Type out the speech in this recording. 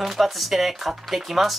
奮発してね、買ってきまし